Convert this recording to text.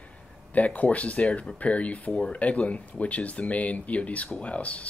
That course is there to prepare you for Eglin, which is the main EOD schoolhouse.